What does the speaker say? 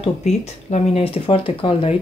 Topit, la mine este foarte cald aici.